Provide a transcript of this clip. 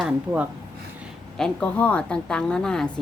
านพวก แอลกอฮอล์ต่างๆนานาจั่งซี้